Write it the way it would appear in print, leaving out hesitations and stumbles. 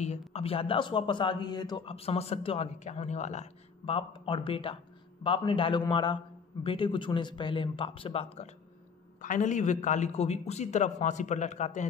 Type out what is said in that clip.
है। अब याददाश्त वापस आ गई है तो आप समझ सकते हो आगे क्या होने वाला है। बाप और बेटा, बाप ने डायलॉग मारा, बेटे को छूने से पहले बाप से बात कर। फाइनली वे काली को भी उसी तरह फांसी पर लटकाते हैं।